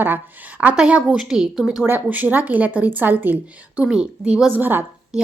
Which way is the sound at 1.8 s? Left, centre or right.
Right.